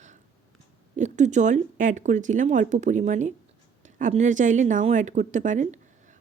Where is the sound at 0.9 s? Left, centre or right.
Right.